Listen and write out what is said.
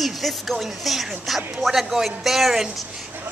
This going there and that border going there and.